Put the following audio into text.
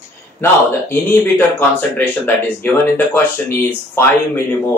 Now the inhibitor concentration that is given in the question is 5 millimole.